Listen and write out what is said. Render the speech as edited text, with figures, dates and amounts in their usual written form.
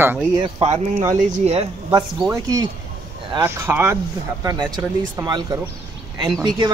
वही है, farming knowledge ही है बस। वो है कि खाद अपना नेचुरली इस्तेमाल करो, NPK।